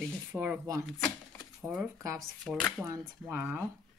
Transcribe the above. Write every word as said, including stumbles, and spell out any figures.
With the Four of Wands. Four of Cups, Four of Wands. Wow.